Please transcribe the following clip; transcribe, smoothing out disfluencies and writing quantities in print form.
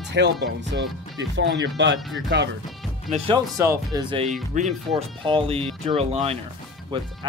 Tailbone, so if you fall on your butt, you're covered. And the shell itself is a reinforced poly Duraliner with